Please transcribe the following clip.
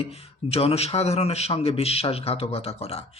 জনসাধারণের সঙ্গে বিশ্বাসঘাতকতা করা।